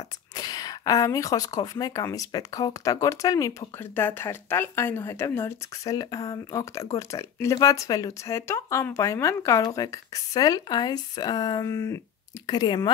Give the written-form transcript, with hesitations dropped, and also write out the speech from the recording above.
Մի խոսքով, մեկ ամիս պետք է օգտագործել, մի փոքր դադար տալ, այնուհետև նորից սկսել օգտագործել։ Լվացվելուց հետո անպայման կարող եք քսել այս կրեմը։